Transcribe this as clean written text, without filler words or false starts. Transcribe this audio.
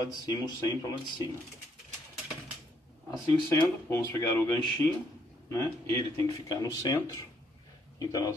De cima, o centro lá de cima. Assim sendo, vamos pegar o ganchinho, né? Ele tem que ficar no centro. Então nós